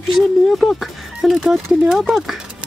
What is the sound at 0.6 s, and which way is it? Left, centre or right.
Speech, centre.